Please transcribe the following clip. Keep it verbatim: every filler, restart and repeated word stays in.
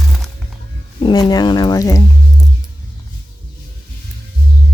แม่นหยังนะบ่แซน